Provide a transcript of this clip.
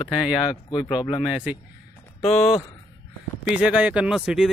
हैं या कोई प्रॉब्लम है ऐसी। तो पीछे का ये कन्नौज सिटी।